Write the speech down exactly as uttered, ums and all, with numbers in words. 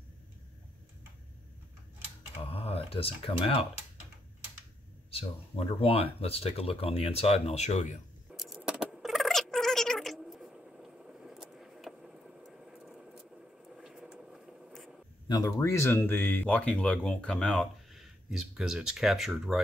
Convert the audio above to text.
Ah, it doesn't come out. So, wonder why. Let's take a look on the inside and I'll show you. Now the reason the locking lug won't come out is because it's captured right